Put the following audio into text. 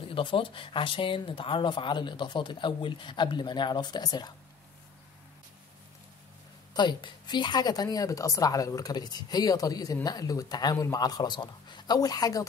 الاضافات عشان نتعرف على الاضافات الأول قبل ما نعرف تأثيرها. طيب، في حاجة تانية بتأثر على ال workability، هي طريقة النقل والتعامل مع الخرسانة. أول حاجة.